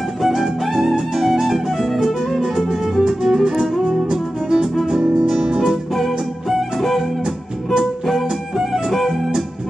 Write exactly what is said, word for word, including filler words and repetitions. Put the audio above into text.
(no speech)